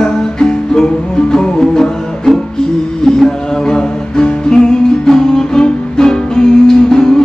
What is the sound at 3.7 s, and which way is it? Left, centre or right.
Music, centre.